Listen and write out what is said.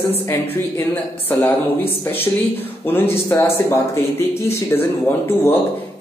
Entry in Salaar movie, specially उन्होंने जिस तरह से बात कही थी कि she doesn't want to work।